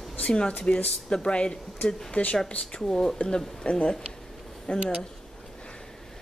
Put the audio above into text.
Seem not to be the sharpest tool in the.